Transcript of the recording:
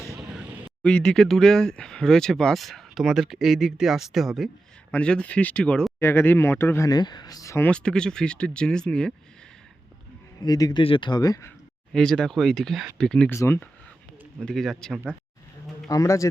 ওই দিকে দূরে রয়েছে বাস, তোমাদের এই দিক দিয়ে আসতে হবে। মানে যদি ফিস্টি করো, জায়গা দিয়ে মোটর ভ্যানে সমস্ত কিছু ফিস্টির জিনিস নিয়ে এই দিক দিয়ে যেতে হবে। এই যে দেখো এইদিকে পিকনিক জোন, ওইদিকে যাচ্ছি আমরা। আমরা।